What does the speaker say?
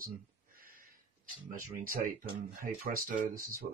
And some measuring tape, and hey presto, this is what